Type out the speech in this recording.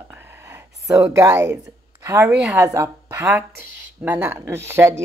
So guys, Harry has a packed Manhattan schedule.